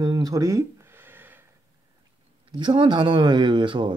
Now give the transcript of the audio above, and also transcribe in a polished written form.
설이 이상한 단어에 의해서.